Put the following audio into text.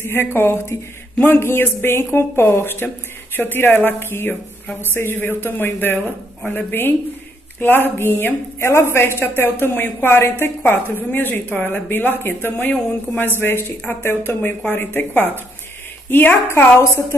Recorte, manguinhas bem composta. Deixa eu tirar ela aqui, ó, pra vocês verem o tamanho dela. Olha, bem larguinha. Ela veste até o tamanho 44, viu, minha gente? Ó, ela é bem larguinha, tamanho único, mas veste até o tamanho 44. E a calça